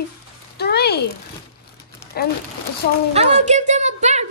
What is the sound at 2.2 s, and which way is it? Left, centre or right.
Speech, left.